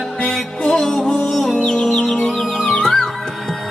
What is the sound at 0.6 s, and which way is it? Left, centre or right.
Music, centre.